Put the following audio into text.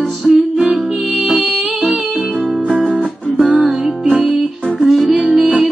नहीं बातें कर ले।